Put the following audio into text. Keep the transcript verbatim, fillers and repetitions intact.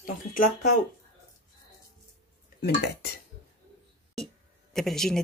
Donc نتلاقاو من بعد. دابا العجينة.